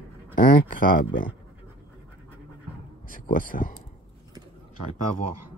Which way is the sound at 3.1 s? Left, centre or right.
Left.